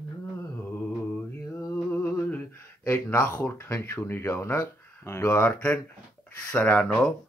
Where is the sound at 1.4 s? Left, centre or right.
Left.